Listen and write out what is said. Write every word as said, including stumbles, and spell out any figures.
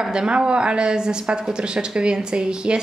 Naprawdę mało, ale ze spadku troszeczkę więcej ich jest.